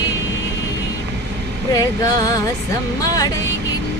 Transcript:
பிரகாசம் அடைகின்ற.